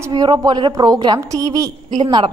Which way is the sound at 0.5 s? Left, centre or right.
Right.